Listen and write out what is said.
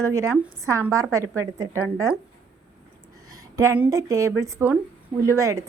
Gram sambar പരിപ്പ് എടുത്തിട്ടുണ്ട്. 2 table spoon ഉലുവ എടുത്തിട്ടുണ്ട്.